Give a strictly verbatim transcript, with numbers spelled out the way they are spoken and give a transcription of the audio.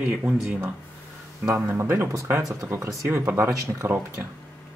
Ундина. Данная модель выпускается в такой красивой подарочной коробке.